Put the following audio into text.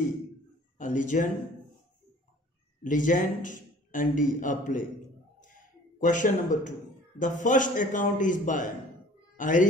A legend, and D, a play. Question number 2. The first account is by Irish.